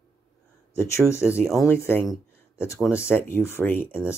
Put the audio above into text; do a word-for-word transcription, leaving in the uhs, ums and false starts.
The truth is the only thing that's going to set you free in this.